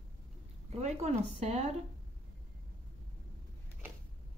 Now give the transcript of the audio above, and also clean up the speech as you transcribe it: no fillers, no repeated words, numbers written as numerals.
Reconocer.